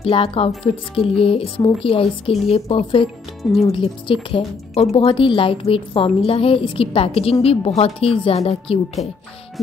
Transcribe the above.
Black outfits के लिए, smoky eyes के लिए perfect nude lipstick है और बहुत ही light weight formula है। इसकी पैकेजिंग भी बहुत ही ज़्यादा क्यूट है।